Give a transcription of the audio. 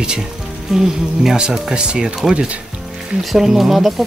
Мясо от костей отходит. Но все равно надо.